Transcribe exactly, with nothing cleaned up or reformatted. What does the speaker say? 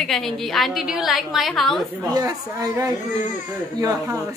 कहेंगी। Aunty, do you like my house? Yes, I like your house.